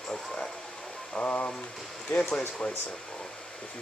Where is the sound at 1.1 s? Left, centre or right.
Left.